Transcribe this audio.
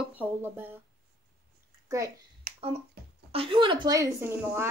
Polar bear. Great. I don't want to play this anymore.